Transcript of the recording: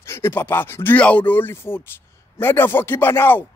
In papa, duya wi de ol di fut. Mek dɛn fɔ kip am naw.